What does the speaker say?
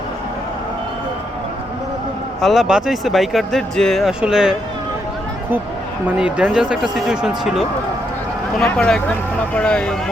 আল্লাহ বাঁচাইছে বাইকারদের, যে আসলে খুব মানে ডেঞ্জারাস একটা সিচুয়েশন ছিল। কোনাপাড়া, একদম কোনাপাড়ায়।